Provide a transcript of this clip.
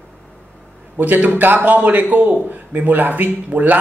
Mo dir, to pou kapav pran mo lekor, me mo lavi, mo lam.